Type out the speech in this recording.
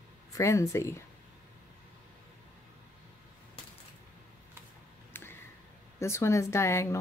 Frenzy. This one is diagonal.